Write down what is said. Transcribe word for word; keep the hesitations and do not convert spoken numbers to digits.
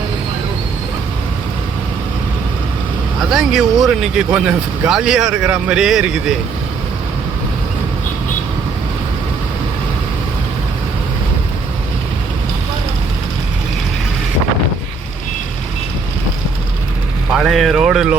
அதான் இங்கே ஊர் இன்னைக்கு கொஞ்சம் காலியாக இருக்கிற மாதிரியே இருக்குது. பழைய ரோடு.